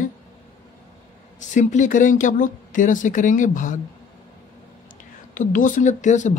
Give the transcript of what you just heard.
Simply करेंगे कि आप लोग 13 से करेंगे भाग, तो 2 से जब 13 से।